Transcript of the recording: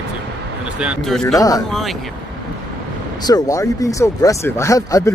You understand? There's no one lying here. Sir, why are you being so aggressive? I've been